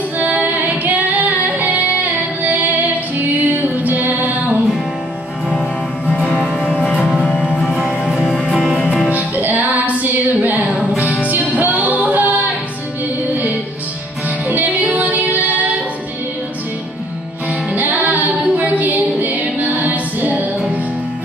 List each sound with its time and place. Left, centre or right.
0.2 s music: right
3.2 s music: right
6.6 s music: left
7.6 s music: centre
9.1 s music: right
14.5 s music: right
17.5 s music: right